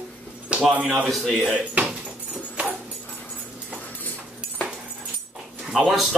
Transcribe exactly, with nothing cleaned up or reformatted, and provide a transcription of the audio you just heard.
Well, I mean, obviously, I, I want to start.